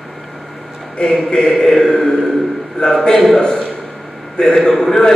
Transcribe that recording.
En que las ventas, desde que ocurrió el